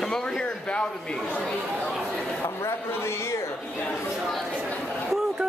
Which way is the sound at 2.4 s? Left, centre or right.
Left.